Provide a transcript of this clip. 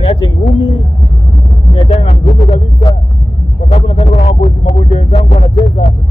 Niache ngumi, niachane na ngumi kabisa, kwa sababu nadhani kuna mabondia wenzangu wanacheza.